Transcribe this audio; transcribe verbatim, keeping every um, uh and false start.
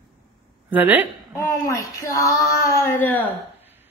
Is that it? Oh my god.